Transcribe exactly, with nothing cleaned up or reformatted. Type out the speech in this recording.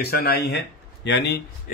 आई है, यानी।